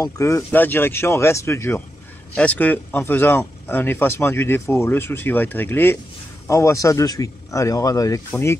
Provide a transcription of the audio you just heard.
Que la direction reste dure. Est-ce que en faisant un effacement du défaut, le souci va être réglé? On voit ça de suite. Allez, on rentre dans l'électronique.